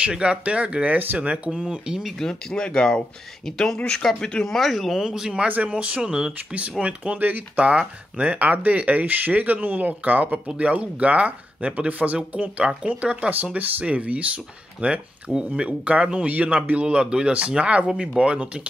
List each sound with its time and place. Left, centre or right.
0.1 s speech: right
0.9 s speech: right
1.5 s speech: centre
2.0 s speech: centre
4.5 s speech: centre
5.0 s speech: centre
7.1 s speech: right